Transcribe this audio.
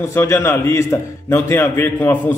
Função de analista não tem a ver com a função.